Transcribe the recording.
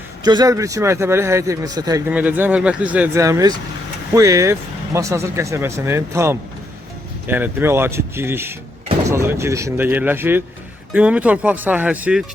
Gözəl bir iki mərtəbəli həyət evini sizə təqdim edəcəm. Hörmətli izləyicilərimiz, bu ev Masazır qəsəbəsinin tam, yəni demək olar ki, giriş, Masazırın girişində yerləşir. Ümumi torpaq sahəsi.